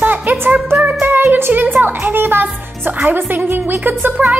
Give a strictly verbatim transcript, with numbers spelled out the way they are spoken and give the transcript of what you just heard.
But it's her birthday and she didn't tell any of us, so I was thinking we could surprise